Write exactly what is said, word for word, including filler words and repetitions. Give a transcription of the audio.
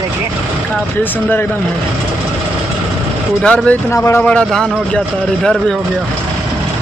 काफ़ी सुंदर एकदम है। उधर भी इतना बड़ा बड़ा धान हो गया था और इधर भी हो गया।